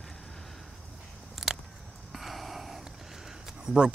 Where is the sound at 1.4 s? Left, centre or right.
Centre.